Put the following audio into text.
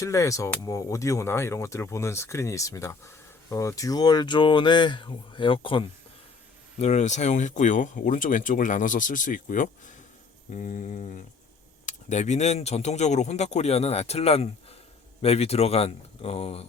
실내에서 뭐 오디오나 이런 것들을 보는 스크린이 있습니다. Dual zone의 에어컨을 사용했고요. 오른쪽 왼쪽을 나눠서 쓸 수 있고요. 내비는 전통적으로 혼다코리아는 아틀란 map이 들어간